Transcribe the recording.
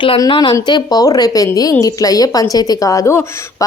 అన్నానంతే powder అయిపోయింది. ఇంక ఇట్లా అయ్యే పంచాయతీ కాదు.